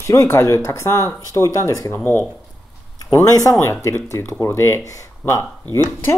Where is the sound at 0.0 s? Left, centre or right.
Left.